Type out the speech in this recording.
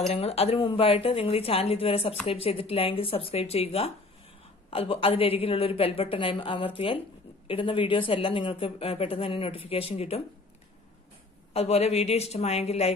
സാധനങ്ങൾ. അതിനു മുമ്പായിട്ട് നിങ്ങൾ ഈ ചാനൽ ഇതുവരെ സബ്സ്ക്രൈബ് ചെയ്തിട്ടില്ല എങ്കിൽ സബ്സ്ക്രൈബ് ചെയ്യുക. അതിന്റെ അരികിലുള്ള ഒരു ബെൽ ബട്ടൺ അമർത്തിയാൽ ഇടുന്ന വീഡിയോസ് എല്ലാം നിങ്ങൾക്ക് പെട്ടെന്ന് തന്നെ നോട്ടിഫിക്കേഷൻ കിട്ടും. അതുപോലെ വീഡിയോ ഇഷ്ടമായെങ്കിൽ ലൈക്ക്.